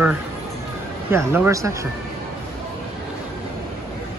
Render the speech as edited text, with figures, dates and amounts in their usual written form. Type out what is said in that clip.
Yeah, lower section.